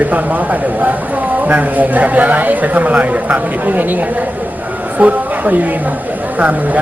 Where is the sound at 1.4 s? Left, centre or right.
Right.